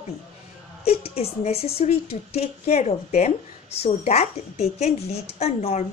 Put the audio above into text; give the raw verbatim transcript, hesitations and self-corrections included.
It is necessary to take care of them so that they can lead a normal.